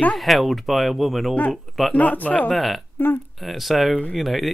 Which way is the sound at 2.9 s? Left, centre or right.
Left.